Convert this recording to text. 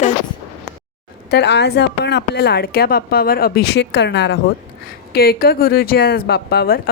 तर आज आपण आपल्या लाडक्या बाप्पावर अभिषेक करणार आहोत. केळकर गुरुजी आज बाप्पावर.